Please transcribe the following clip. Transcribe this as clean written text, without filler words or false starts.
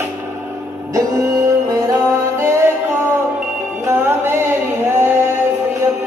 दिल मेरा देखो ना मेरी हैसियत।